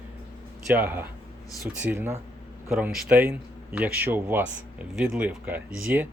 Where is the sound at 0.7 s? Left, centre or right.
Centre.